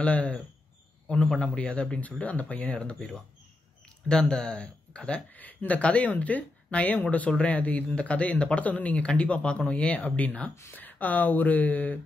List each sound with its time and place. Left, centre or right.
0.0 s a man's voice: left
4.1 s speech: centre
5.3 s speech: left